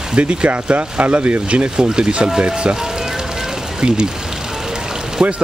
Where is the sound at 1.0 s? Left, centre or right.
Right.